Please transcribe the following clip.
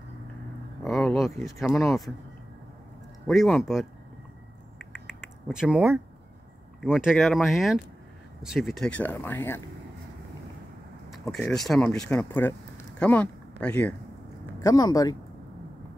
Oh, look, he's coming over. What do you want, bud? Want some more? You want to take it out of my hand? Let's see if he takes it out of my hand. Okay, this time I'm just going to put it, come on, right here. Come on, buddy.